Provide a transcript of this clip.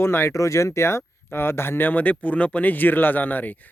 Nitrogen त्या धान्यामध्ये पूर्णपणे जिरला जाणार आहे.